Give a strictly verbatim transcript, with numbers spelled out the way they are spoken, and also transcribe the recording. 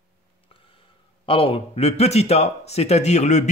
Alors, le petit a, c'est-à-dire le.